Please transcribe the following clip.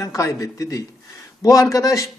Kaybetti değil. Bu arkadaş.